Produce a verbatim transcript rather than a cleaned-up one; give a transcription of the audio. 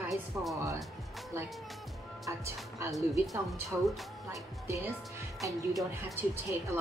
Price for like a, a Louis Vuitton tote like this, and you don't have to take a lot.